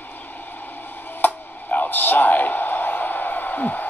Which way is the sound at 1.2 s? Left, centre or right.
Left.